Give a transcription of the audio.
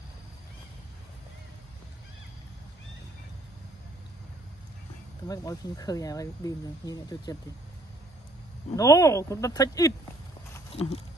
ធ្វើម៉េចកុំឲ្យខ្ញុំឃើញអាប៊ីមខ្ញុំអ្នកចូលចិត្តទេ No គុណ touch it.